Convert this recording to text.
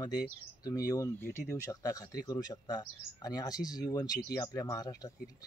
मध्ये तुम्ही येऊन भेटी देऊ शकता, खात्री करू शकता आणि अशीच ही वन शेती आपल्या महाराष्ट्रातील.